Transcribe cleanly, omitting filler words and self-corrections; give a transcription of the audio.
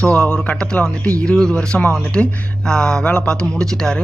ஒரு கட்டத்தில் வந்துட்டு 20 வருஷமாக வந்துட்டு வேலை பார்த்து முடிச்சிட்டாரு.